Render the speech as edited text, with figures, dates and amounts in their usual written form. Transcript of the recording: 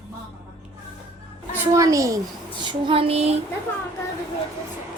Suhani, Suhani.